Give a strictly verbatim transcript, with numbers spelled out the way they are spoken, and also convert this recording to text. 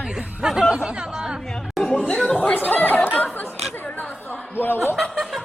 못 내려놓고 있어. 연락 왔어, 시켜서 연락 왔어. 뭐라고?